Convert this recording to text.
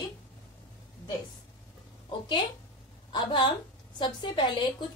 This. Okay, अब हम सबसे पहले कुछ